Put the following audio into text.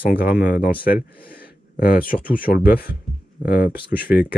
100 grammes dans le sel, surtout sur le bœuf, parce que je fais